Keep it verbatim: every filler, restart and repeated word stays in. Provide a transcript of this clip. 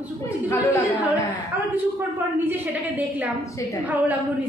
কিছু করছি, ভালো লাগা, হ্যাঁ। ভালো আবার কিছুক্ষণ পর নিজে সেটাকে দেখলাম, সেটাই। ভালো লাগলো।